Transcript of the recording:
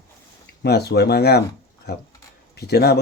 มาสวยมางามครับ พิจารณา